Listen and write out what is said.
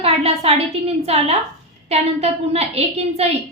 काढला, 3.5 इंच आला. त्यानंतर पुन्हा 1 इंच.